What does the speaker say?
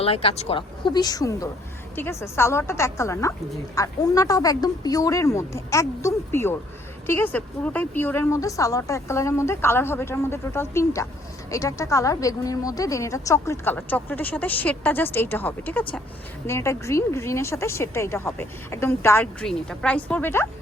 গলায় কাজ করা, খুবই সুন্দর, ঠিক আছে? সালোয়ারটা তো এক কালার না? আর ওড়নাটা হবে একদম পিওরের মধ্যে, একদম পিওর, ঠিক আছে? পুরোটাই পিওরের মধ্যে, সালোয়ারটা এক কালারের মধ্যে। কালার হবে এটার মধ্যে টোটাল তিনটা। এটা একটা কালার বেগুনির মধ্যে, দেন এটা চকলেট কালার, চকলেটের সাথে শেডটা জাস্ট এইটা হবে, ঠিক আছে? দেন এটা গ্রিন, গ্রিনের সাথে শেডটা এটা হবে, একদম ডার্ক গ্রিন। এটা প্রাইস পড়বে এটা?